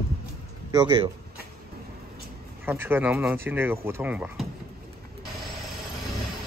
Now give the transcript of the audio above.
有给。看车能不能进这个胡同吧。